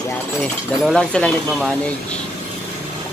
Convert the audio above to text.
Yate. Dalawa lang silang nagmamanage.